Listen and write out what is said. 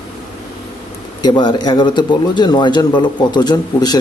এবার 11-তে বললো যে 9 জন বালক কতজন পুরুষের